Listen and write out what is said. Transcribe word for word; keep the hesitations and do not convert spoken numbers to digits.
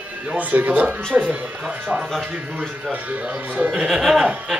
Se këta? Kush e që? Ka, ka shtim huaj si tash.